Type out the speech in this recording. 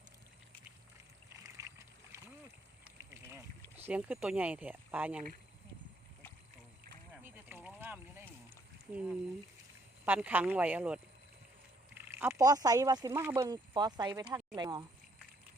เสียงคือตัวใหญ่แท้ปลาหยัง มีแต่ตัวงามๆอยู่ในนี่ ปันขังไว้เอารถเอาปอใสว่าสิมาเบิ่งปอใสไปทางใดหนอ